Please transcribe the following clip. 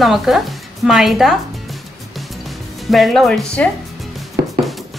നമുക്ക് മൈദ വെള്ളം ഒഴിച്ച്.